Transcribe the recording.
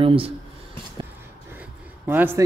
Rooms. Last thing.